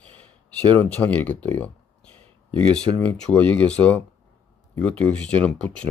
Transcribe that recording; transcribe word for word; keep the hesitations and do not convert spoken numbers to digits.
새로운 창이 이렇게 떠요. 여기에 설명 추가, 여기에서 이것도 역시 저는 붙여.